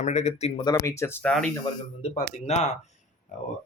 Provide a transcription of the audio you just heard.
தமிழகத்தின் முதலமைச்சர் ஸ்டாலின் அவர்கள் வந்து பார்த்தீங்கன்னா.